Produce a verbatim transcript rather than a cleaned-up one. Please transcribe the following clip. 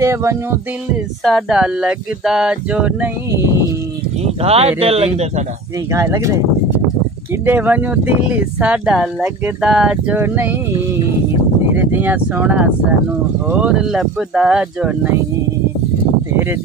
वञूं दिल साडा लगदा जो नहीं। घाय दिल लगदे साडा। नहीं घाय लगदे। किडे वञूं दिल साडा लगदा जो नहीं, तेरे जिहा सोहना सानू होर लभदा जो नहीं, तेरे।